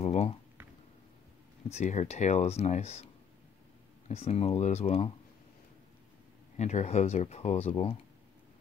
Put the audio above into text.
You can see her tail is nicely molded as well. And her hooves are posable.